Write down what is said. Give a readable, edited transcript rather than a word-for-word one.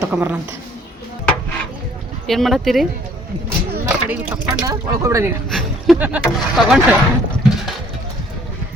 ತಗೊಂಬರ್ರಂತ. ಏನು ಮಾಡತ್ತೀರಿ? ಎಲ್ಲ ಕಡೆಗೆ ತಕೊಂಡು ಒಳಗೋಗ್ಬಿಡ ನೀನು ತಗೊಂಡು.